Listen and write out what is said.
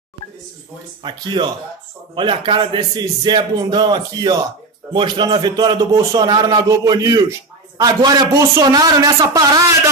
Aqui, ó. Olha a cara desse Zé Bundão aqui, ó. Mostrando a vitória do Bolsonaro na Globo News. Agora é Bolsonaro nessa parada!